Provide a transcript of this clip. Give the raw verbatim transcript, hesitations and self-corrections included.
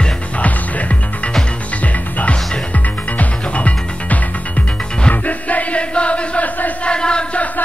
Step by step, step by step, come on. This native love is restless and I'm just not.